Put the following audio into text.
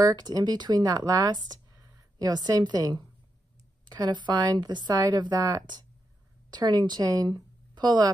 Worked in between that last, you know, same thing. Kind of find the side of that turning chain, pull up.